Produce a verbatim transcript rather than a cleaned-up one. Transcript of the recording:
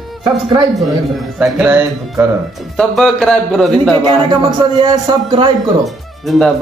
Subscribe करो, subscribe करो, subscribe करो। इनके कहने का मकसद ये है सब्सक्राइब करो। जिंदाबाद।